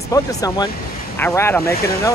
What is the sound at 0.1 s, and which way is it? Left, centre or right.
Speech, centre.